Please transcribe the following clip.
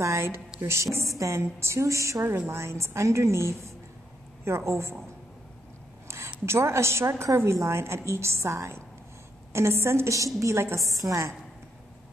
Your shape, extend two shorter lines underneath your oval. Draw a short curvy line at each side. In a sense, it should be like a slant.